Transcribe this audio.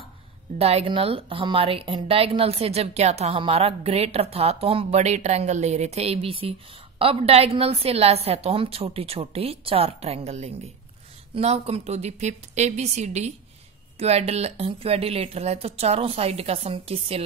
Diagonal हमारे diagonal से जब क्या था हमारा ग्रेटर था तो हम बड़े ट्रायंगल ले रहे थे ABC। अब डायगोनल से लेस है तो हम छोटी छोटी चार ट्रायंगल लेंगे। Now come to the fifth, ABCD quadrilateral है तो चारों साइड का सम किससे?